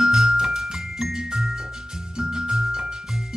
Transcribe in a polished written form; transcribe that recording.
(no speech)